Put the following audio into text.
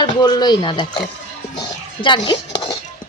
আর বললোই না, দেখো যাকগে।